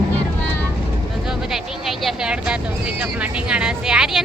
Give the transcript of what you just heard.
તો જો બધા ટીંગાઈ ગયા છે, અડધા તો પિકઅપમાં ટીંગાણા છે. આર્યન.